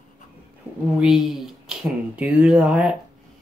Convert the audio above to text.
We can do that.